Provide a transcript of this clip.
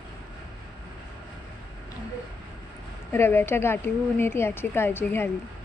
रव्याच्या गाठी होऊ नयेत याची काळजी घ्यावी.